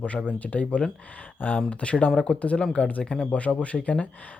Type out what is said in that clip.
বসাবেন যেটাই বলেন। তো সেটা আমরা করতেছিলাম, গার্ড যেখানে বসাবো সেইখানে।